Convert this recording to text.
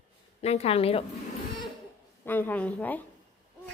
นั่งข้างนี้ลูก นั่งข้างนี้ไว้